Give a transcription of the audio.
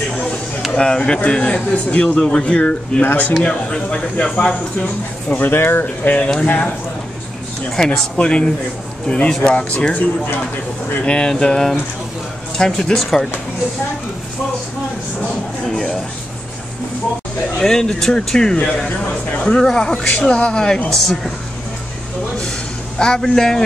We got the guild over here massing over there, and I'm kind of splitting through these rocks here. And time to discard. Yeah. And turn 2. Rock slides. Avalanche.